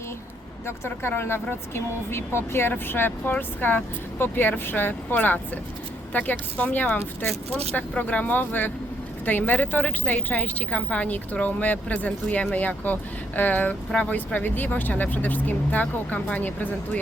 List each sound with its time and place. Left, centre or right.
1.0 s speech: left